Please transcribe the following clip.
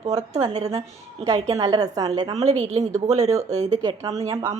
പുറത്ത് വന്നിരുന്ന് കഴിക്കാൻ നല്ല രസമാണല്ലേ. നമ്മൾ വീട്ടിലും ഇതുപോലൊരു ഇത് കെട്ടണം എന്ന് ഞാൻ.